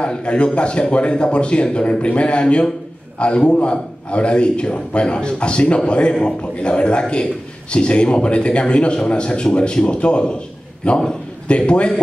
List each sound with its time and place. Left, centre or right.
0.0 s a man's voice: left